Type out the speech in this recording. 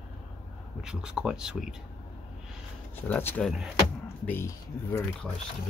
which looks quite sweet. So that's going to be very close to